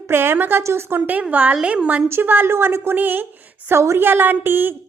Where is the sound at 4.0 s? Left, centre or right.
Right.